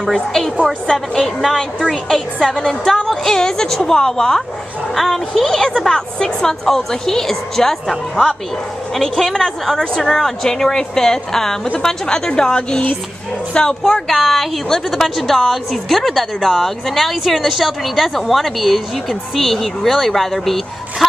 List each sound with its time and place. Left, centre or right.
0.0 s a woman's voice: centre